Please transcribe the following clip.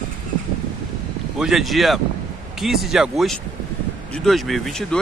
Hoje é dia 15 de agosto de 2022.